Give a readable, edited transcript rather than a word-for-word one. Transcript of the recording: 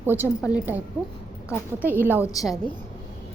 Pochampally type కాకపోతే ఇలా వచ్చేది.